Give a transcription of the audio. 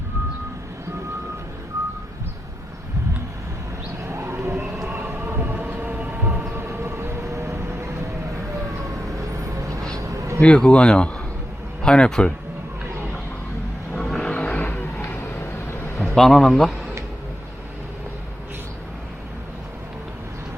이게 그거 아니야. 파인애플. 바나나인가?